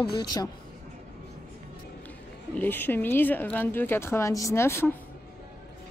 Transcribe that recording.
Bleu, tiens. Les chemises, 22,99.